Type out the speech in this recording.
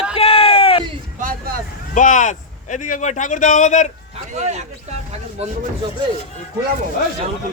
বাস, এদিকে কই ঠাকুর দাও আমাদের। বন্ধ করে সব রে। খোলা।